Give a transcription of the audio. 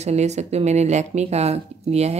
ले सकते हो। मैंने लैक्मे का लिया है।